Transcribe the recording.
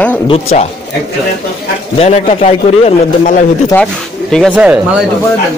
দুধ চা দেন একটা ট্রাই করি, এর মধ্যে মালাই হইতে থাক, ঠিক আছে? মালাই।